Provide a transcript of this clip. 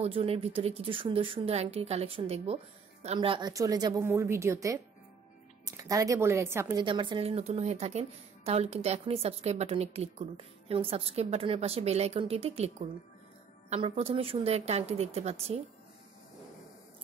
ওজনের ভিতরে কিছু সুন্দর সুন্দর আংটির কালেকশন দেখব। আমরা চলে যাব মূল ভিডিওতে। তার আগে বলে রাখছি, আপনি যদি আমার চ্যানেলে নতুন হয়ে থাকেন তাহলে কিন্তু এখনই সাবস্ক্রাইব বাটনে ক্লিক করুন এবং সাবস্ক্রাইব বাটনের পাশে বেল আইকনটিতে ক্লিক করুন। আমরা প্রথমে সুন্দর একটা আংটি দেখতে পাচ্ছি।